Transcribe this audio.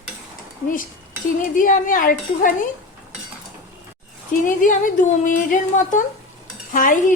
চিনি দিয়ে আমি আরেকটুখানি চিনি দিয়ে আমি 2 মিনিটের মতন হাই।